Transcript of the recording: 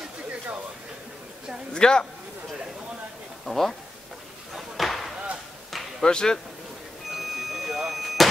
Let's go. Au revoir. Push it.